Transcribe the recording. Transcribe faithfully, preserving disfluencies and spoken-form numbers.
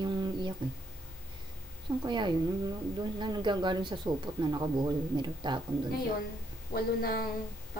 Yung iyak eh. Saan kaya yun? Doon na nagagaling sa supot na nakabuhol. Meron tapon doon sa... Ngayon, walo ng.